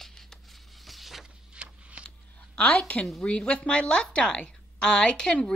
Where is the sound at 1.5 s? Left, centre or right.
Right.